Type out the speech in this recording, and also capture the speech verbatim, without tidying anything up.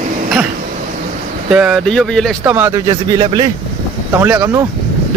Te dia bi lek stam tu J C B lek beli. Tang lek kam nu.